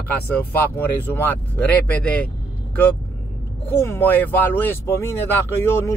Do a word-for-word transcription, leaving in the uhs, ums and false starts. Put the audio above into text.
Ca să fac un rezumat repede, că cum mă evaluez pe mine dacă eu nu